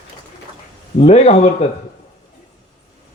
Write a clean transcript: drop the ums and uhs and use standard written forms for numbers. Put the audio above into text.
लय घाबरतात.